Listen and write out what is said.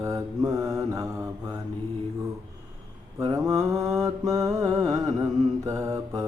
ಪದ್ಮನಾಭನಿಗೋ ಪರಮಾತ್ಮ ಅನಂತ.